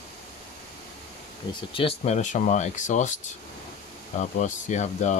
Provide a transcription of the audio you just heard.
Okay, sa chest, meron siyang mga exhaust. Tapos, you have the